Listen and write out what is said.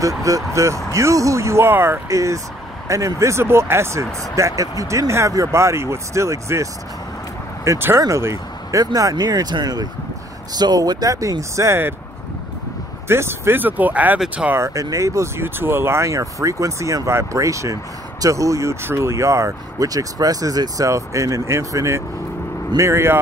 The you who you are is an invisible essence that if you didn't have your body would still exist internally, if not near internally. So with that being said, this physical avatar enables you to align your frequency and vibration to who you truly are, which expresses itself in an infinite myriad.